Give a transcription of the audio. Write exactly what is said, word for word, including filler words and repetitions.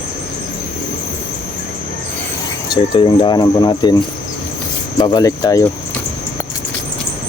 So ito yung daanan po natin. Babalik tayo.